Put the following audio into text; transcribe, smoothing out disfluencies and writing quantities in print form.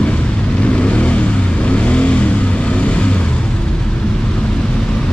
(no speech)